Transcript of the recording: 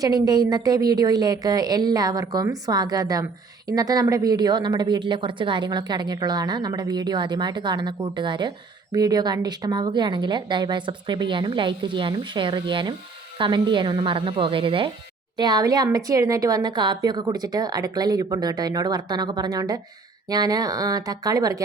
കിച്ചണിന്റെ ഇന്നത്തെ വീഡിയോയിലേക്ക് എല്ലാവർക്കും സ്വാഗതം. ഇന്നത്തെ നമ്മുടെ വീഡിയോ നമ്മുടെ വീട്ടിലെ കുറച്ച് കാര്യങ്ങളൊക്കെ അടങ്ങിയിട്ടുള്ളതാണ്. നമ്മുടെ വീഡിയോ ആദ്യമായിട്ട് കാണുന്ന കൂട്ടുകാർ വീഡിയോ കണ്ട് ഇഷ്ടമാവുകയാണെങ്കിൽ ദയവായി സബ്സ്ക്രൈബ് ചെയ്യാനും ലൈക്ക് ചെയ്യാനും ഷെയർ ചെയ്യാനും കമൻറ്റ് ചെയ്യാനും ഒന്നും മറന്നു പോകരുതേ. രാവിലെ അമ്മച്ചി എഴുന്നേറ്റ് വന്ന് കാപ്പിയൊക്കെ കുടിച്ചിട്ട് അടുക്കളയിൽ ഇരിപ്പുണ്ട് കേട്ടോ. എന്നോട് വർത്തമാനമൊക്കെ പറഞ്ഞുകൊണ്ട് ഞാൻ തക്കാളി പറിക്കാൻ.